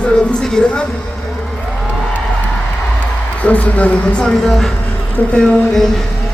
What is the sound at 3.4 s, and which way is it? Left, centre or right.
Speech, left.